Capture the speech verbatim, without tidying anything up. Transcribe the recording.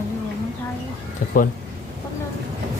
อยู่เมืองไทย จักคน คนหนึง.